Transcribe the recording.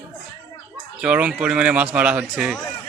চরম পরিমাণে মাছ মারা হচ্ছে।